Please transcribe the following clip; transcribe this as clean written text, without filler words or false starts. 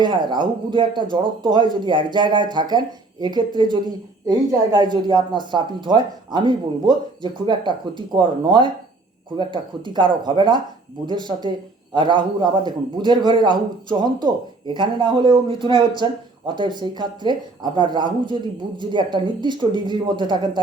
হ্যাঁ, রাহু বুধে একটা জড়ত্ব হয় যদি এক জায়গায় থাকেন, এক্ষেত্রে যদি এই জায়গায় যদি আপনার স্থাপিত হয়, আমি বলবো যে খুব একটা ক্ষতিকর নয়, খুব একটা ক্ষতিকারক হবে না। বুধের সাথে রাহুর আবার দেখুন বুধের ঘরে রাহু উচ্চ হন তো, এখানে না হলেও মিথুনে হচ্ছেন, অতএব সেই ক্ষেত্রে আপনার রাহু যদি বুধ যদি একটা নির্দিষ্ট ডিগ্রির মধ্যে থাকেন।